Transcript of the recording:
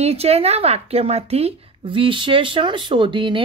નીચેના વાક્યમાંથી વિશેષણ શોધીને.